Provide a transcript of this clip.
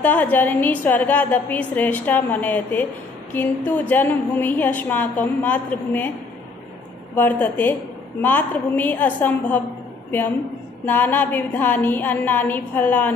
अतः जननी स्वर्गादपि श्रेष्ठा मन्यते। किन्तु जन्मभूमिः अस्माकं मातृभूमिः वर्तते। मातृभूमिः अस्मभ्यं नानाविधानि अन्नानि फलानि।